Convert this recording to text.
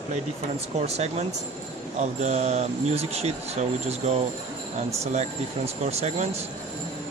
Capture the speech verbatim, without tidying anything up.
Play different score segments of the music sheet, so we just go and select different score segments.